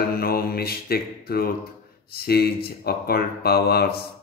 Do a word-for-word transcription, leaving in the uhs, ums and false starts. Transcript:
No mystic truth, seize occult powers.